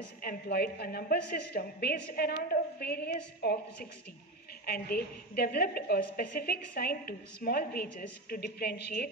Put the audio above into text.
Employed a number system based around a variance of 60, and they developed a specific sign to small wages to differentiate.